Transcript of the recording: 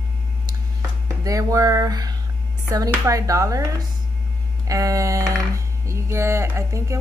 They were $75, and you get, I think it